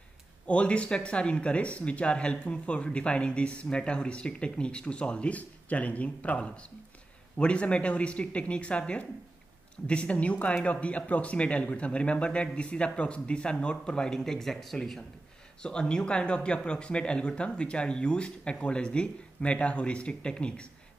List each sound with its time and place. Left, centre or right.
0.5 s speech: left